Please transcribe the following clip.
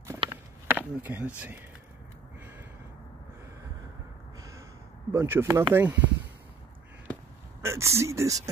Okay, let's see. Bunch of nothing. Let's see this.